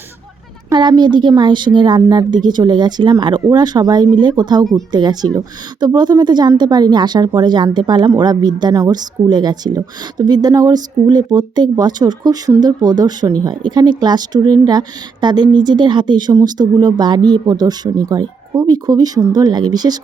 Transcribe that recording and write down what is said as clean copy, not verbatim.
আর আমি এদিকে মায়ের সঙ্গে রান্নার দিকে চলে গেছিলাম, আর ওরা সবাই মিলে কোথাও ঘুরতে গেছিলো। তো প্রথমে তো জানতে পারিনি, আসার পরে জানতে পারলাম ওরা বিদ্যানগর স্কুলে গেছিলো। তো বিদ্যানগর স্কুলে প্রত্যেক বছর খুব সুন্দর প্রদর্শনী হয়। এখানে ক্লাস স্টুডেন্টরা তাদের নিজেদের হাতে এই সমস্তগুলো বানিয়ে প্রদর্শনী করে। খুবই খুবই সুন্দর লাগে, বিশেষ।